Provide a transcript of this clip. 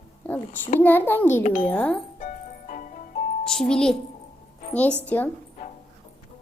Abi çivi nereden geliyor ya? Çivili. Ne istiyorsun?